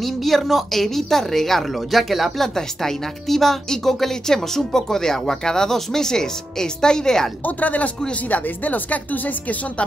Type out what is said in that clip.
Invierno evita regarlo, ya que la planta está inactiva y con que le echemos un poco de agua cada 2 meses está ideal. Otra de las curiosidades de los cactus es que son